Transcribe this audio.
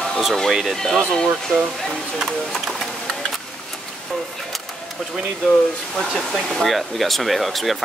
Those are weighted though. Those will work though. Which we need those. What you think about? We got swimbait hooks. We gotta find.